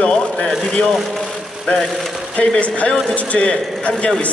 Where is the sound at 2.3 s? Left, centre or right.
Left.